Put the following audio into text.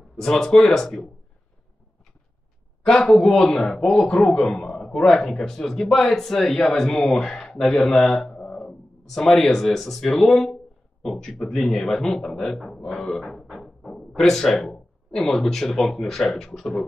Заводской распил. Как угодно, полукругом, аккуратненько все сгибается. Я возьму, наверное, саморезы со сверлом, ну, чуть подлиннее возьму, там, да, пресс-шайбу. И, может быть, еще дополнительную шайбочку, чтобы